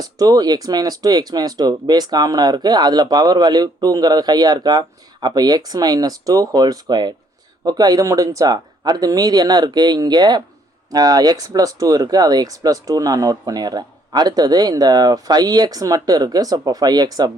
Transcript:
Two x minus two x minus two base காமனாக இருக்குது. அதில் பவர் வேல்யூ டூங்கிறது ஹையாக இருக்கா? அப்போ x minus two whole square. Okay, இது முடிஞ்சா? அடுத்து மீதி என்ன இருக்குது? இங்கே X plus two இருக்குது. அதை X plus two நான் நோட் பண்ணிடுறேன். அடுத்தது இந்த ஃபைவ் எக்ஸ் மட்டும் இருக்குது. ஸோ இப்போ ஃபைவ் எக்ஸ்.